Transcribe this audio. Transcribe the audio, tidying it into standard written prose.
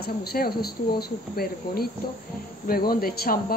Museo, eso estuvo súper bonito. Luego donde Chamba.